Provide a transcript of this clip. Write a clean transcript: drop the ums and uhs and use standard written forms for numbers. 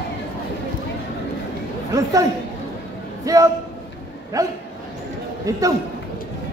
Selesai. Siap. Gerak. Hitung.